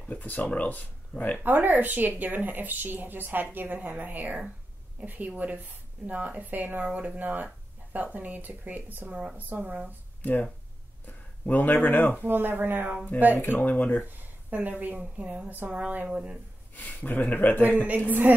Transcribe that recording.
With the Silmarils, right? I wonder if she had given him, if she had just had given him a hair, if he would have not, if Feanor would have not felt the need to create the Silmarils. Yeah. We'll never know. We'll never know. Yeah, but we can only wonder. Then there'd be, you know, the Silmarillion wouldn't have been right there. Wouldn't exist.